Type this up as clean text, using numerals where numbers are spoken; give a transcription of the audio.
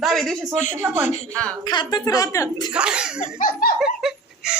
10व्या दिवशी सोडतात ना पण. खातच राहतात.